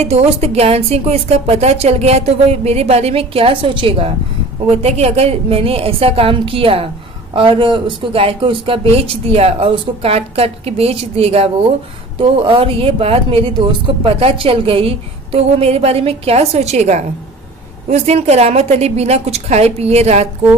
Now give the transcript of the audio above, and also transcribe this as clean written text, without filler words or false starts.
दोस्त ज्ञान सिंह को इसका पता चल गया तो वह मेरे बारे में क्या सोचेगा। वो बोलता है कि अगर मैंने ऐसा काम किया और उसको गाय को उसका बेच दिया और उसको काट काट के बेच देगा वो तो, और ये बात मेरे दोस्त को पता चल गई तो वो मेरे बारे में क्या सोचेगा। उस दिन करामत अली बिना कुछ खाए पिए रात को।